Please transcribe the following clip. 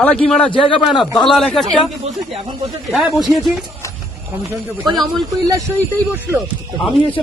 কি মারা জায়গা পায় না, দালাল এক একটা। হ্যাঁ, বসিয়েছি। ওই অমল কুইল্লার সহিতেই বসলো। আমি এসে।